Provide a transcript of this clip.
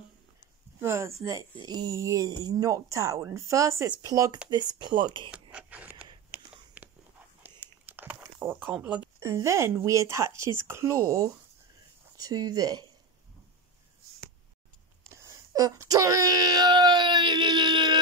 First, he is knocked out, and first let's plug this plug in. Oh, I can't plug. And then we attach his claw to this.